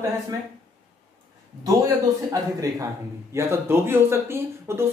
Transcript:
है इसमें दो या दो से अधिक रेखाएं होंगी, या तो दो भी हो सकती हैं और दो।